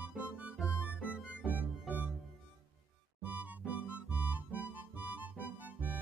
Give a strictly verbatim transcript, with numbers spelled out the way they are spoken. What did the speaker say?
(no speech)